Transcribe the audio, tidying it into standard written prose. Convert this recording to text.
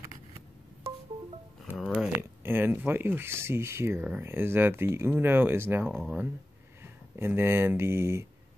Alright, and what you see here is that the Uno is now on, and then the